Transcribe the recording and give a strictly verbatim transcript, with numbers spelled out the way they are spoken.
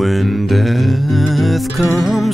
When death comes.